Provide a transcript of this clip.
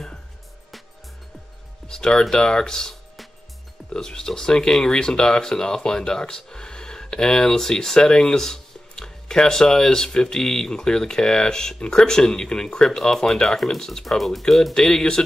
Starred docs, those are still syncing. Recent docs and offline docs. And let's see, settings, cache size 50, you can clear the cache. Encryption, you can encrypt offline documents, that's probably good. Data usage.